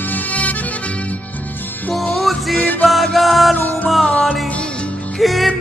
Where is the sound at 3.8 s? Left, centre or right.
Centre.